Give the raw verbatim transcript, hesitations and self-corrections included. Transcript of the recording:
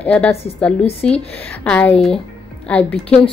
Elder sister Lucy. I I became.